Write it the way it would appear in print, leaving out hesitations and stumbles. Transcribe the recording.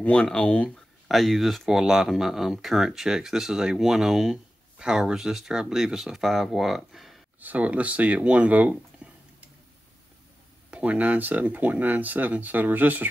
1 ohm. I use this for a lot of my current checks. This is a 1 ohm power resistor. I believe it's a 5 watt. So let's see, at 1 volt, 0.97, 0.97. So the resistor's